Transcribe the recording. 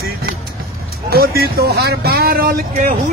जी। मोदी तोहार बारल केहू।